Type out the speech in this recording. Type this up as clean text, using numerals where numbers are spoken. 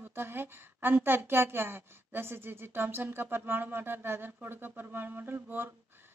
होता है। अंतर क्या क्या है, जैसे जे.जे. थॉम्सन का परमाणु मॉडल, रदरफोर्ड का परमाणु मॉडल, बोर।